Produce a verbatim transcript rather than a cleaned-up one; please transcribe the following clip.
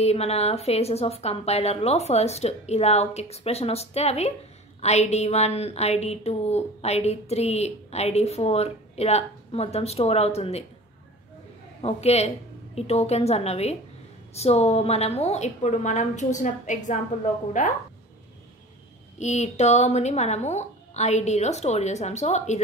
మన faces of కంపైలర్లో first ఇలా ఒక ఎక్స్ప్రెషన్ వస్తే అవి I D one, I D two, I D three, I D four ఇలా మొత్తం స్టోర్ అవుతుంది. ఓకే, ఈ టోకెన్స్ అన్నవి. సో మనము ఇప్పుడు మనం చూసిన ఎగ్జాంపుల్లో కూడా ఈ టర్మ్ని మనము ఐడిలో స్టోర్ చేసాం. సో ఇలా.